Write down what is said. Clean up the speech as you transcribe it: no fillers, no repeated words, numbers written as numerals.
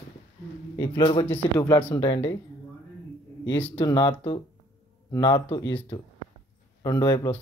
ఈ ఫ్లోర్కి వచ్చేసి 2 ఫ్లాట్స్ ఉంటాయండి. East north, north east రెండు వైపులు వస్తాయి.